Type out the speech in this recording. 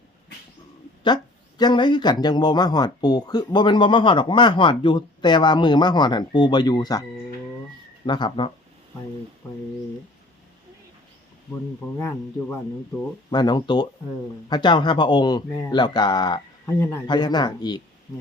จักจังไดคือกันจังบ่มาฮอดปู่คือบ่แม่นบ่มาฮอดดอกมาฮอดอยู่แต่ว่ามือมาฮอดหั่นปู่บ่อยู่ซะ โอ้ นะครับเนาะ ไปบนผลงานอยู่บ้านหนองตุ บ้านหนองตุ เออ พระเจ้าห้าพระองค์ แม่น แล้วก็ พญานาค พญานาคอีก แม